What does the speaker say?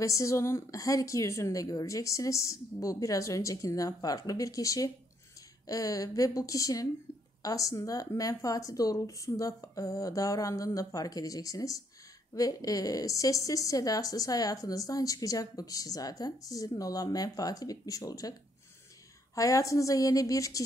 Ve siz onun her iki yüzünü de göreceksiniz. Bu biraz öncekinden farklı bir kişi. Ve bu kişinin aslında menfaati doğrultusunda davrandığını da fark edeceksiniz. Ve sessiz sedasız hayatınızdan çıkacak bu kişi zaten. Sizin olan menfaati bitmiş olacak. Hayatınıza yeni bir kişi